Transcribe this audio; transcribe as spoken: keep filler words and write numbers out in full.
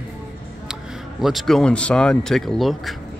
Let's go inside and take a look.